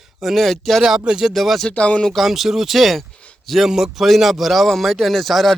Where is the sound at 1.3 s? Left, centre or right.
Centre.